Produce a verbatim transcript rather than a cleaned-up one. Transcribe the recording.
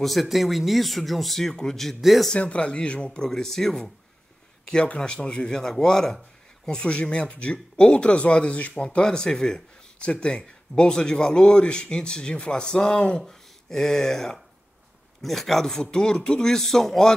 Você tem o início de um ciclo de descentralismo progressivo, que é o que nós estamos vivendo agora, com o surgimento de outras ordens espontâneas. Você vê, você tem bolsa de valores, índice de inflação, é, mercado futuro, tudo isso são ordens.